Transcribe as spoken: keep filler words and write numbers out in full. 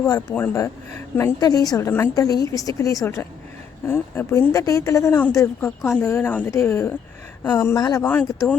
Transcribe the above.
இருப்போம் நம்ம. மென்டலி சொல்கிறேன், மென்டலி ஃபிசிக்கலி சொல்கிறேன். இப்போ இந்த டயத்தில் தான் நான் வந்து உட்காந்து நான் வந்துட்டு மேலே வா எனக்கு தோணும்.